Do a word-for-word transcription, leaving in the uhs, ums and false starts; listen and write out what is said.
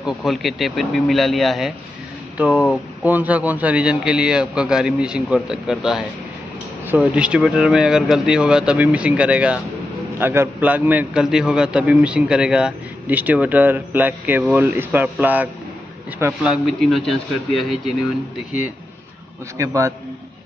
को खोल के टेप भी मिला लिया है। तो कौन सा कौन सा रीजन के लिए आपका गाड़ी मिसिंग करता करता है। सो डिस्ट्रीब्यूटर में अगर गलती होगा तभी मिसिंग करेगा, अगर प्लग में गलती होगा तभी मिसिंग करेगा। Distributor, plug cable, spark plug, spark plug भी तीनों चेंज कर दिया है जेन्युइन, देखिए। उसके बाद।